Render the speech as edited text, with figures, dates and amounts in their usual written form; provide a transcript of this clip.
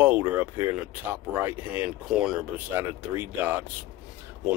Folder up here in the top right hand corner beside the three dots.